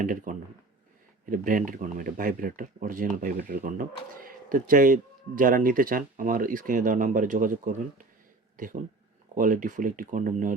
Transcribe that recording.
Branded condom, এটা branded condom, এটা vibrator, original vibrator condom. তো চাই যারা নিতে চান আমার স্ক্রিনে দেওয়া নাম্বারে যোগাযোগ করবেন। দেখুন কোয়ালিটি ফুল একটি কন্ডম নেওয়ার।